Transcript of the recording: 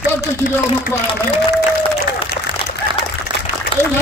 Dank dat jullie allemaal kwamen.